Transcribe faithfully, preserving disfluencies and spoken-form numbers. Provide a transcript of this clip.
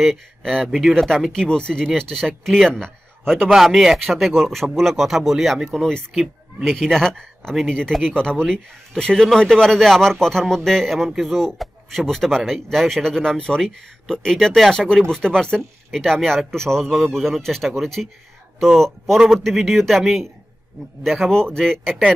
ভিডিওটাতে আমি কি বলছি জিনিসটা সে ক্লিয়ার না। হয়তোবা আমি একসাথে সবগুলো কথা বলি, আমি কোনো স্ক্রিপ্ট লিখি না, আমি নিজে থেকেই কথা বলি, তো সেজন্য হইতে পারে যে আমার কথার মধ্যে এমন কিছু সে বুঝতে পারে নাই। যাই হোক, সেটার জন্য আমি সরি। তো এইটাতে আশা করি বুঝতে পারছেন, এটা আমি আরেকটু সহজভাবে বোঝানোর চেষ্টা করেছি। তো পরবর্তী ভিডিওতে আমি দেখাবো যে একটা।